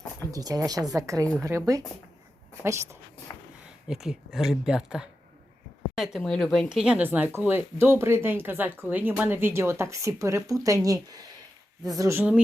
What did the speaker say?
Ідіть, а я зараз закрию гриби. Бачите, які грибята. Знаєте, мої любенькі, я не знаю, коли добрий день казати, коли ні. У мене відео так всі перепутані, не зрозуміло.